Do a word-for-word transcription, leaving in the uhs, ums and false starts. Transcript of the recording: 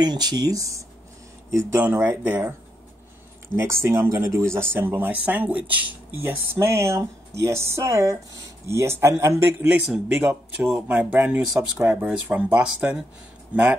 Cream cheese is done right there. Next thing I'm gonna do is assemble my sandwich. Yes, ma'am. Yes, sir. Yes, and, and big, listen, big up to my brand new subscribers from Boston, Matt.